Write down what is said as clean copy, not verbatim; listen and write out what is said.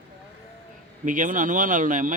మీకు ఏమైనా అనుమానాలు ఉన్నాయమ్మా?